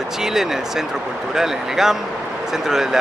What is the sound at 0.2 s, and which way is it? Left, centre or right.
Speech, centre.